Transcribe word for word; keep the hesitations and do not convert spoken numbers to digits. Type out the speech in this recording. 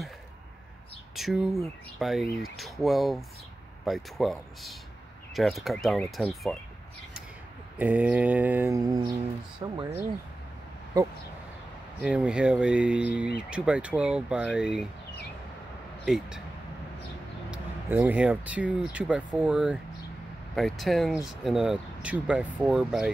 Two by twelve by twelves, which I have to cut down to ten foot. And somewhere, oh, and we have a two by twelve by eight. And then we have two two by four by tens and a two by four by